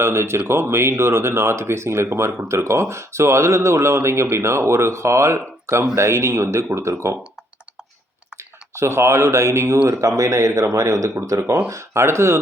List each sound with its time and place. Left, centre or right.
0.0 s speech: right
8.7 s speech: right
9.9 s speech: right
11.7 s speech: right